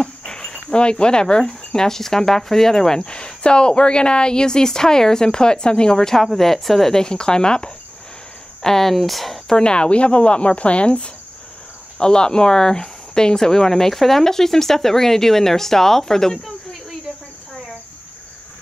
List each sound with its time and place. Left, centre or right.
0.0 s a woman's voice: centre
9.6 s a woman's voice: centre